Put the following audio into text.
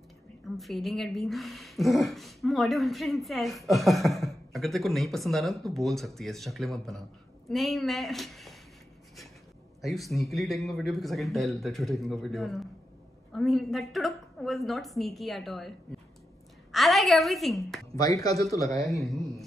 I'm failing at being a modern princess. अगर तेरे को नहीं पसंद आ रहा तो बोल सकती है, शक्लें मत बना। नहीं, मैं Are you sneakily taking a video? Because I can tell that you're taking a video. No. I mean, that look was not sneaky at all. I like everything. White काजल तो लगाया ही नहीं।